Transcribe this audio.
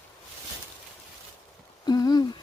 อืม